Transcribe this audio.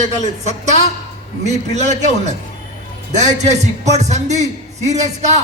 చేయగల సత్తా మీ పిల్లలకే ఉన్నది. దయచేసి ఇప్పటి సంధి సీరియస్గా.